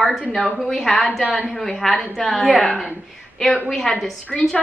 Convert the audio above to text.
Hard to know who we had done, who we hadn't done. Yeah. And we had to screenshot.